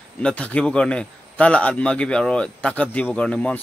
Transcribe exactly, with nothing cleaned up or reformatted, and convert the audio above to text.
নাথাকিব কাৰণে তালা আত্মাকে বি আৰু তাকাত দিব কাৰণে মন।